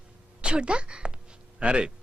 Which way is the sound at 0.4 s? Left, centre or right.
Right.